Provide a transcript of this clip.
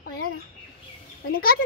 Oya. Oya.